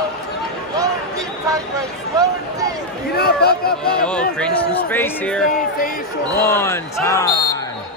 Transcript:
Low and deep, tight race. Low and deep. Get up, up, up, up. Oh, creating some space here. One time.